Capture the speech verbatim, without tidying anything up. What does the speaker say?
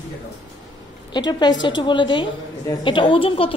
এটার প্রাইসটা একটু বলে দেই। এটা ওজন কত?